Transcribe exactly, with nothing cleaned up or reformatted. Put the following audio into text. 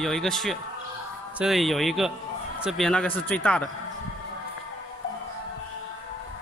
有一个穴，这里有一个，这边那个是最大的。